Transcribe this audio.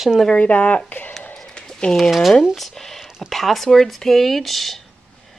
In the very back, and a passwords page.